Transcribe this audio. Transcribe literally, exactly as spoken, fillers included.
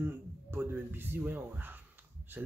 Pas deux N P C, voyons.